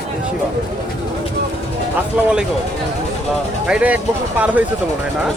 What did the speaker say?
আসসালামু আলাইকুম ভাই, এটা 1 বছর পার হয়েছে তো মনে হয় না?